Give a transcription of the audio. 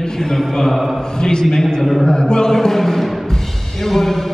Of Jason Manns I've ever heard. Well, it was.